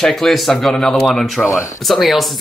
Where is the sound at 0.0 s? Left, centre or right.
Centre.